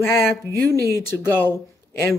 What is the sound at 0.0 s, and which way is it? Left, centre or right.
Speech, left.